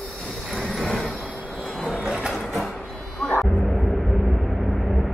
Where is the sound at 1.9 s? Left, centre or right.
Centre.